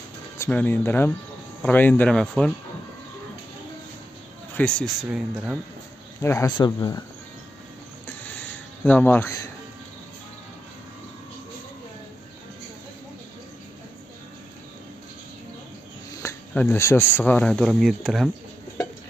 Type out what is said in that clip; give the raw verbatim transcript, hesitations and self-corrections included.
ثمانين درهم، أربعين درهم عفوا، بريستيج سبعين درهم على حسب la marque. هاد العشاء الصغار هادو راه مية درهم.